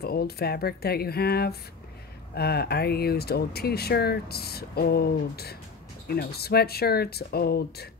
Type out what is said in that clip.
Old fabric that you have. I used old t-shirts, old, sweatshirts, old